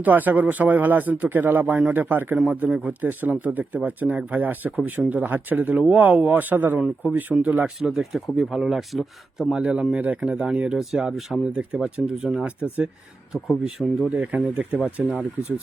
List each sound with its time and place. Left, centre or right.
0.0 s speech: right
2.3 s speech: centre
3.0 s speech: right
7.8 s speech: centre
9.6 s speech: centre
12.5 s speech: centre
13.3 s speech: centre
14.1 s speech: centre